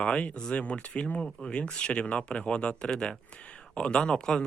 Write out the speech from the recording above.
з мультфільму Вінкс Чарівна пригода 3D. Дана обкладинка.